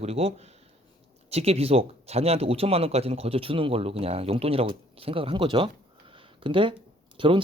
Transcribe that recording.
그리고 직계비속 자녀한테 5천만 원까지는 거저 주는 걸로 그냥 용돈이라고 생각을 한 거죠. 근데 결혼